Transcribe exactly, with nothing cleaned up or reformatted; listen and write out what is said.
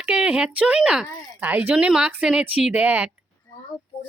হ্যাঁচো হয় না, তাই জন্যে মাস্ক এনেছি দেখ।